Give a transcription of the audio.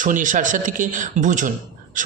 শনি সাড়ে বুঝুন।